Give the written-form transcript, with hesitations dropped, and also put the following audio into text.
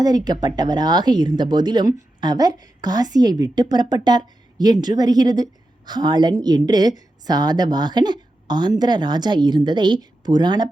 ஆதரிக்கப்பட்டவராக இருந்தபோதிலும் அவர் காசியை விட்டு புறப்பட்டார் என்று வருகிறது. ஹாலன் என்று சாதவாகன ஆந்திர ராஜா இருந்ததை புராண.